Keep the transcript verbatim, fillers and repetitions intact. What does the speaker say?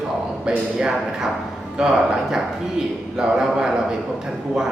ของใบอนุญาตนะครับ ก็หลังจากที่เราเล่าว่าเราไปพบท่านผู้ว่า